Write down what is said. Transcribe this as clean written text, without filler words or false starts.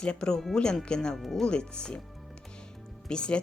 Прогулянки на вулиці, після